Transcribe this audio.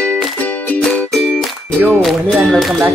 Yo, hello and welcome back.